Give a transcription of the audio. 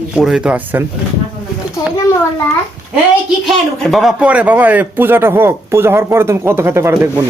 পুরোহিত আসছেন। বাবা পরে, বাবা পূজাটা হোক, পূজা হওয়ার পরে তুমি কত খেতে পারো দেখবো।